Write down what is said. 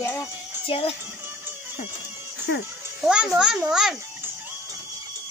Ciek lah. Muam, muam, muam.